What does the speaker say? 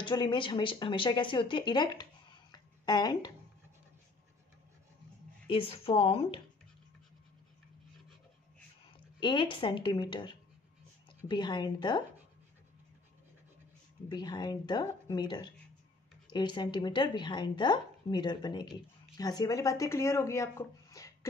Virtual image हमेशा कैसी होती है? Erect and is formed 8 centimetre behind the mirror, 8 centimetre behind the mirror बनेगी। यहाँ से ये वाली बातें क्लियर होगी आपको।